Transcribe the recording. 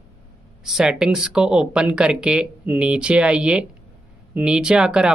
Settings को open करके नीचे आइए। नीचे आकर।